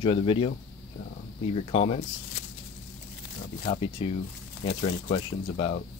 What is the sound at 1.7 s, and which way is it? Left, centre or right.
Speech, left.